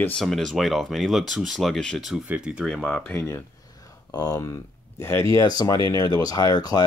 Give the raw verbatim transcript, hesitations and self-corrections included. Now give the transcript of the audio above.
Get some of his weight off, man. He looked too sluggish at two fifty-three, in my opinion. Um, had he had somebody in there that was higher class,